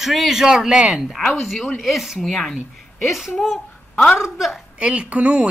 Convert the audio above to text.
Treasure Land، عاوز يقول اسمه، يعني اسمه أرض الكنوز.